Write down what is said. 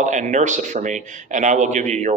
and nurse it for me, and I will give you your